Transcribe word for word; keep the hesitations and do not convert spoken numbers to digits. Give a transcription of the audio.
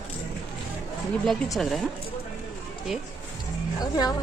ये ब्लैक भी अच्छा लग रहा है ना ये।